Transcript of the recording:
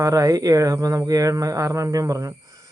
6ആയി, 7. അപ്പോൾ നമുക്ക് 7 6 NPM പറഞ്ഞു.